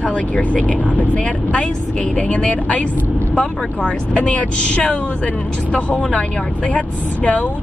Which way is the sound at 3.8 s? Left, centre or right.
Left.